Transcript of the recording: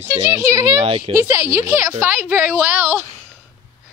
Did you hear him? He said, you can't fight very well.